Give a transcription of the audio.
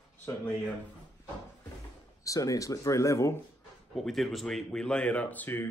Certainly it's very level. What we did was we layered up to